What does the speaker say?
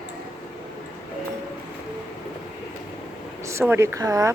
สวัสดีครับ